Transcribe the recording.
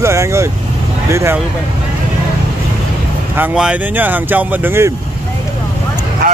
Rồi anh ơi, đi theo giúp em. Hàng ngoài đi nhá, hàng trong vẫn đứng im.